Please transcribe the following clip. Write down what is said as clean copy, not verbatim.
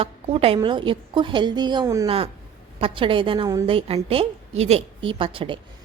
తక్కువ టైంలో ఎక్కువ హెల్తీగా ఉన్న పచ్చడి ఏదైనా ఉంది అంటే ఇదే, ఈ పచ్చడే.